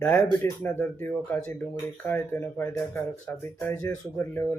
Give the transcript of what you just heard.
ડાયાબિટીસના દર્દીઓ કાચી ડુંગળી ખાય તો એને ફાયદાકારક સાબિત થાય છે. Sugar level.